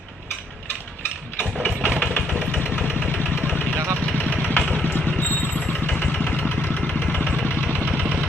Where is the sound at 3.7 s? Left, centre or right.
Right.